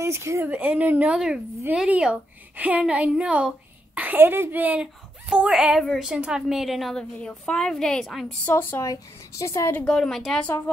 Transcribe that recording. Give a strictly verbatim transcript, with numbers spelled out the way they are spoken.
In another video, and I know it has been forever since I've made another video. Five days. I'm so sorry. It's just I had to go to my dad's softball.